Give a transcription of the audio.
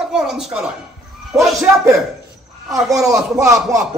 Agora nos caralho. Pode ser a pé. Agora vá pra uma.